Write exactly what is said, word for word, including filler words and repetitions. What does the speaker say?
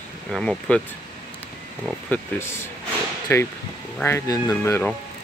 And I'm gonna put I'm gonna put this tape right in the middle.